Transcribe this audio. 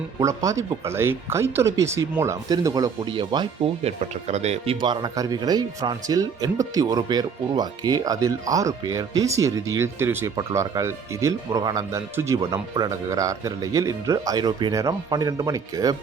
உளப்பாதிப்புகளை கைத்தொலைபேசி மூலம் தெரிந்து கொள்ளக்கூடிய வாய்ப்பு ஏற்பட்டிருக்கிறது. இவ்வாறான கருவிகளை பிரான்சில் 81 பேர் உருவாக்கி அதில் 6 பேர் தேசிய ரீதியில் தெரிவு செய்யப்பட்டுள்ளார்கள். இதில் முருகானந்தன் சுஜீவனும் உள்ளடங்குகிறார். இந்த நிலையில் இன்று ஐரோப்பிய நேரம் 12 மணிக்கு